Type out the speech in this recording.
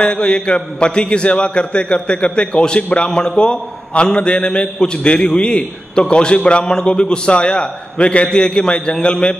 एक पति की सेवा करते करते करते कौशिक ब्राह्मण को अन्न देने में कुछ देरी हुई, तो कौशिक ब्राह्मण को भी गुस्सा आया। वे कहती है कि मैं जंगल में